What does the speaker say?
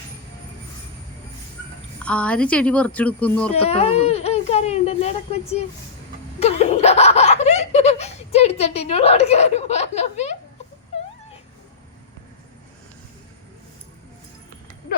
ആര് ചെടി പറിച്ചെടുക്കുന്നു ഓർത്തിട്ടായിരുന്നു. കരയുണ്ടല്ലേ ഇടക്ക് വെച്ച്. ചെടിച്ചട്ടിന്റെ ഉള്ളോട് കയറി പോയാലോ.